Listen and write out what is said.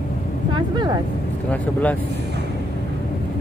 10.30. 10.30.